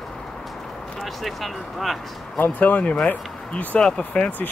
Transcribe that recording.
Charge $600. I'm telling you, mate, you set up a fancy